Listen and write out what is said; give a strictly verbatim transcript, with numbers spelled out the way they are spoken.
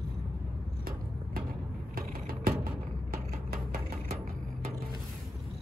(no speech)